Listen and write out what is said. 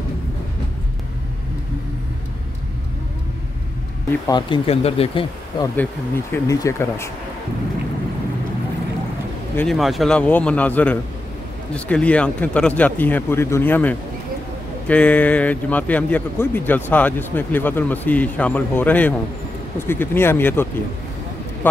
ये पार्किंग के अंदर देखें और देखें नीचे नीचे का रश। ये जी माशाल्लाह वो मनाज़र जिसके लिए आंखें तरस जाती हैं पूरी दुनिया में कि जमात अहमदिया का कोई भी जलसा जिसमें खलीफतुल मसीह शामिल हो रहे हों उसकी कितनी अहमियत होती है।